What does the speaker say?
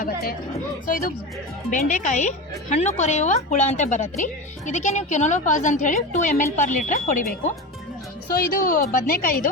ಆಗುತ್ತೆ. ಸೊ ಇದು ಬೆಂಡೆಕಾಯಿ ಹಣ್ಣು ಕೊರೆಯುವ ಹುಳ ಅಂತ ಬರತ್ತೆ ರೀ. ಇದಕ್ಕೆ ನೀವು ಕ್ವಿನಾಲ್ಫಾಸ್ ಅಂತ ಹೇಳಿ 2 ml per litre ಹೊಡಿಬೇಕು. ಸೊ ಇದು ಬದನೆಕಾಯಿ ಇದು.